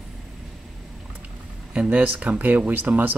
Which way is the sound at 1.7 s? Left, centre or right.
Right.